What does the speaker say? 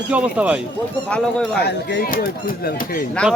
কি অবস্থা ভাই? খুব ভালো কই ভাই। খুঁজলাম সেই।